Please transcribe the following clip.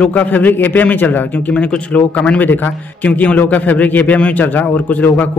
लोगों का fabric APM ही चल रहा है, क्योंकि मैंने कुछ लोगों का कमेंट भी देखा क्योंकि उन लोगों का फैब्रिक APM ही चल रहा और कुछ लोगों का।